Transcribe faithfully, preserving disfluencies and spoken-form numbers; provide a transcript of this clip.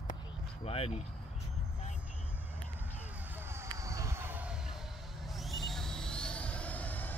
Leiden.